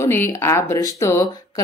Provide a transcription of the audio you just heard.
ఆ బ్రష్తో.